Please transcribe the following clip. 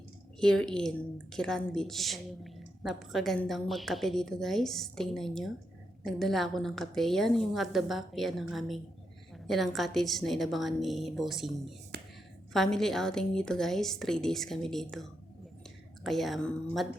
Here in Kiran Beach. Napakagandang magkape dito, guys. Tingnan nyo. Nagdala ako ng kape. Yan yung at the back. Yan ang cottage na inabangan ni Bossing. Family outing dito, guys. 3 days kami dito. Kaya.